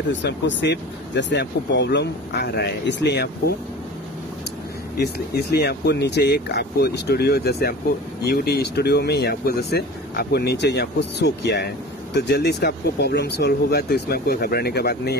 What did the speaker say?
तो इसमें आपको सेव जैसे आपको प्रॉब्लम आ रहा है, इसलिए आपको नीचे एक आपको स्टूडियो जैसे आपको UD studio में आपको जैसे आपको नीचे आपको शो किया है। तो जल्दी इसका आपको प्रॉब्लम सॉल्व होगा, तो इसमें आपको घबराने का बात नहीं।